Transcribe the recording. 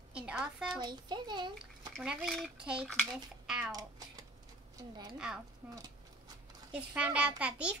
And also, place it in. Whenever you take this out, and then, oh, just found out that these